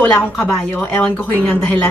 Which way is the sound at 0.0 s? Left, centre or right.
Centre.